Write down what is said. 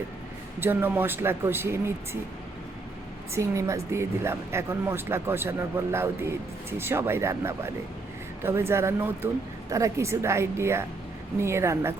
জন্য মশলা কষিয়ে নিচ্ছি। চিংড়ি মাছ দিয়ে দিলাম। এখন মশলা কষানোর পর লাউ দিয়ে দিচ্ছি। সবাই রান্না পারে, তবে যারা নতুন তারা কিছুটা আইডিয়া নিয়ে রান্না।